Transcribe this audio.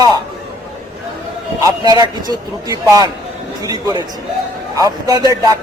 আপনারা কিছু ত্রুটি পান, চুরি করেছি, আপনাদের।